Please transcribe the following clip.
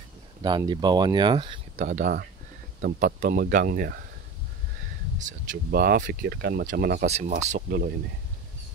Dan di bawahnya kita ada tempat pemegangnya. Saya cuba fikirkan macam mana kasih masuk dulu ini.